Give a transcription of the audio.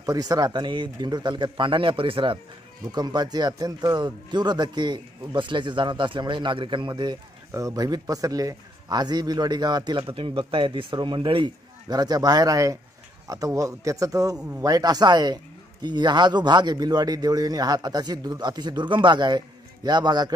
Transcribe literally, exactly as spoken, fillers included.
परिसरात आणि दिंडोरी तालुक्यात पांडाणे या परिसरात भूकंपाचे अत्यंत तीव्र धक्के बसल्याचे जाणवत असल्यामुळे नागरिकांमध्ये भयभीत पसरले. आजही भिलवाडी गावातील आता तुम्ही बघताय ती सर्व मंडळी घराच्या बाहेर आहे. आता व त्याचं तर वाईट असं आहे की हा जो भाग आहे बिलवाडी देवळी हा अतिशय दुर् अतिशय दुर्गम भाग आहे. या भागाकडे.